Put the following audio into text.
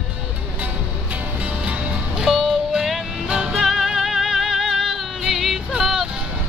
Oh, when the valley's hushed.